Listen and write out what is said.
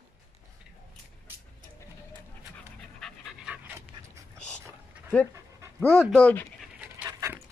Sit. Good dog.